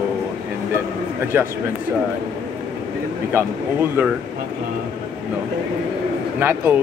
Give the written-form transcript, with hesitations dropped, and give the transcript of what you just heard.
And then adjustments become older, no? Not old.